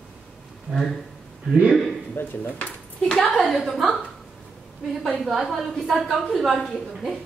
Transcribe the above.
Dream. ये क्या कर रहे हो तुम? हाँ, मेरे परिवार वालों के साथ कम खिलवाड़ किए तुमने।